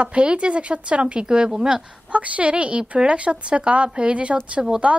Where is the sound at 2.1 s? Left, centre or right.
Right.